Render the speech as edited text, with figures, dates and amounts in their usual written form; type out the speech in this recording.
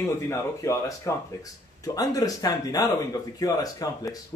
With the narrow QRS complex. To understand the narrowing of the QRS complex,